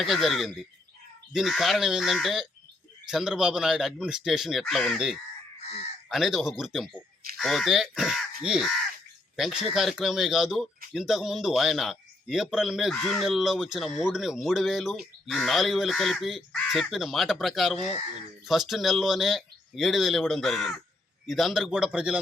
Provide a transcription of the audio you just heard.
జరిగింది. దీనికి కారణం ఏంటంటే చంద్రబాబు నాయుడు అడ్మినిస్ట్రేషన్ ఎట్లా ఉంది అనేది ఒక గుర్తింపు. పోతే ఈ పెన్షన్ కార్యక్రమమే కాదు, ఇంతకుముందు ఆయన April, May, June నెలలో వచ్చిన 3,000 ఈ 4,000 కలిపి చెప్పిన మాట ప్రకారము ఫస్ట్ నెలలోనే 7,000 ఇవ్వడం జరిగింది. ఇది అందరికి కూడా ప్రజలందరికీ.